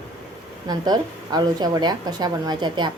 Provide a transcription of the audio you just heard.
नंतर अळूच्या वड्या कशा बनवायच्या त्या.